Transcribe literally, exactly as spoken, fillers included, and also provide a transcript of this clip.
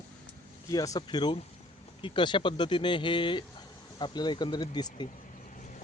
की असं फिरवून की कशा पद्धतीने हे आपल्याला एकंदरीत दिसते.